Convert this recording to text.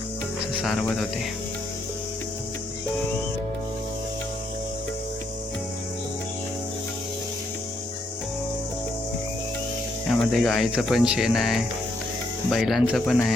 असं सारवत होते. यामध्ये गाईचं पण शेण आहे, बैलांचं पण आहे.